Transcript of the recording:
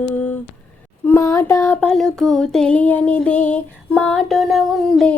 మాట పలుకు తెలియనిదే మాటున ఉండే.